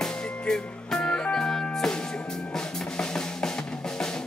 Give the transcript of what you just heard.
已经有人做将。